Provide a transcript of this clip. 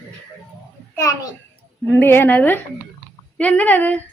എന്ത് ചെയ്യാനത്? എന്തിനത്?